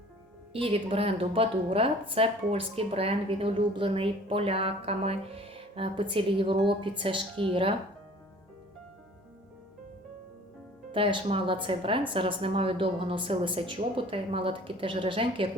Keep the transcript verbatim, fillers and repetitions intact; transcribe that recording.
І від бренду Бадура, це польський бренд, він улюблений поляками по цілій Європі, це шкіра. Теж мала цей бренд, зараз не маю, довго носилися чоботи, мала такі теж риженькі, як